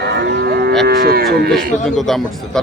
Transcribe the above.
140 পর্যন্ত দাম উঠছে।